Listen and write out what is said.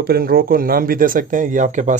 फिर इन रो को नाम भी दे सकते हैं, ये आपके पास।